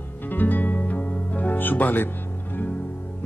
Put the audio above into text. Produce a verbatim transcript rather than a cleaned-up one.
Subalit,